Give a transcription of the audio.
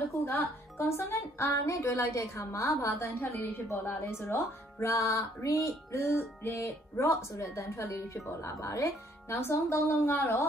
တစ်ခုက consonant R နဲ့တွဲလိုက်တဲ့အခါမှာဘာအသံထွက်လေးတွေဖြစ်ပေါ်လာလဲဆိုတော့ ra ri ru re ro ဆိုတဲ့အသံထွက်လေးတွေဖြစ်ပေါ်လာပါတယ်။နောက်ဆုံးသုံးလုံးကတော့